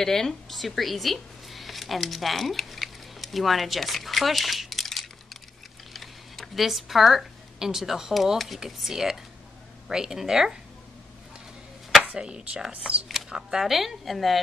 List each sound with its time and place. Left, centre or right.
0.0 s speech: centre
5.9 s a sound: centre
7.5 s speech: centre
12.1 s speech: centre